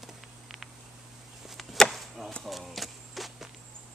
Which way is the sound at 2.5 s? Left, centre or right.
Centre.